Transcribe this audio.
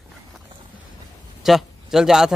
चल, चल जात।